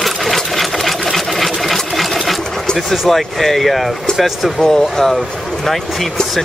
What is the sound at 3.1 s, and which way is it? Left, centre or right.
Speech, centre.